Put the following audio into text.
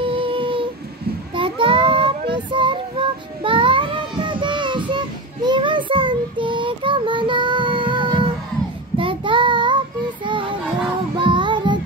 तथापि सर्व भारतदेशे निवसन्त्येकमना। तथापि सर्व भारत।